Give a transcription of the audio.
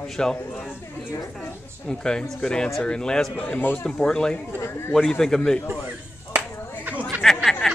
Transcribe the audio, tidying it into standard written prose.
Shell? Okay, that's a good answer. And last and most importantly, what do you think of me?